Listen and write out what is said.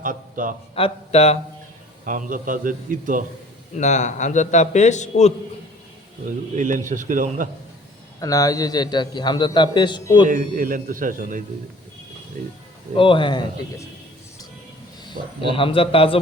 আত্মা। আত্মা। হামজা তাজের ইত। না, হামজা তা পেশ উত। এই লাইন শেষ করে না। না, এই যে এটা কি হামজা তা পেশ উত। এই লাইন তো শেষ হয় না। ও হ্যাঁ হ্যাঁ, ঠিক আছে। হামজা তা।